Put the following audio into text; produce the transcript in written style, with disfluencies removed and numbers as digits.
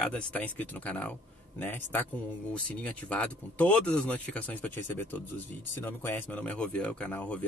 Está inscrito no canal, né? Está com o sininho ativado, com todas as notificações para te receber todos os vídeos. Se não me conhece, meu nome é Rovian, o canal Rovian.